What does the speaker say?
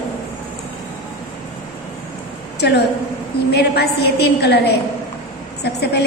चलो, मेरे पास ये 3 कलर है। सबसे पहले।